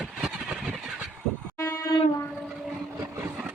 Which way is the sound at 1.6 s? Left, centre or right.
Left.